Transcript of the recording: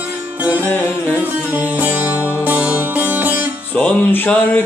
Dönesi yok. Son şarkı.